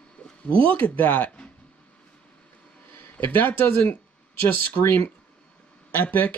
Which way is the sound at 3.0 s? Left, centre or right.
Left.